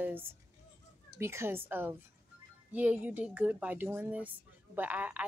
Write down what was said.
Because of, yeah, you did good by doing this, but I